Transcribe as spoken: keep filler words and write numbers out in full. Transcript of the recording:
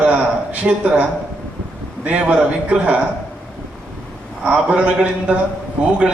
ಕ್ಷೇತ್ರ, ದೇವರ ವಿಗ್ರಹ ಆಭರಣಗಳಿಂದ, ಹೂಗಳಿಂದ.